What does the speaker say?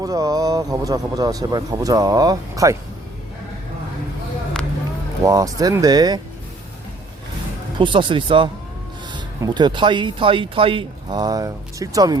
가보자, 가보자, 가보자. 제발 가보자. 카이. 와, 센데. 포싸 쓰리싸. 못해요. 타이, 타이, 타이. 아유, 7점.